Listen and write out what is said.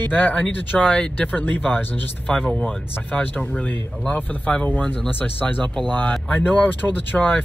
That I need to try different Levi's than just the 501s. My thighs don't really allow for the 501s unless I size up a lot. I know I was told to try